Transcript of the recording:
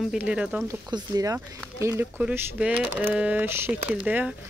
11 liradan 9 lira 50 kuruş ve şu şekilde.